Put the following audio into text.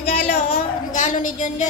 Regalo, oh. Regalo ni John John.